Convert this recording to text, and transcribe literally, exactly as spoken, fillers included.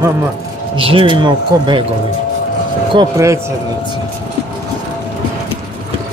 Mama, živimo ko begovi, ko predsjednici.